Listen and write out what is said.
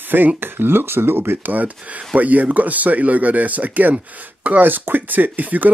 Think looks a little bit dyed, but yeah, we've got the Serti logo there. So again, guys, quick tip, if you're going